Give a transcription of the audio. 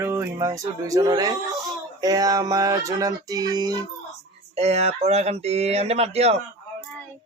আৰু হিমাংশু দুইজনৰে। এয়া আমাৰ জোন আণ্টি, এয়া পৰাগ আণ্টি। আণ্টি, মাত দিয়ক।